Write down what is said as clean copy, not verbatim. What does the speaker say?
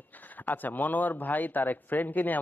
আচ্ছা, মনোয়ার ভাই তার এক ফ্রেন্ডকে নিয়ে।